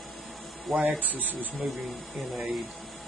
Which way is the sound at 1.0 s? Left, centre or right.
Right.